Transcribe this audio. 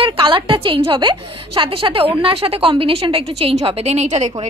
কালারটা চেঞ্জ হবে, সাথে সাথে ওড়নার সাথে কম্বিনেশনটা একটু চেঞ্জ হবে। দেন এইটা দেখুন।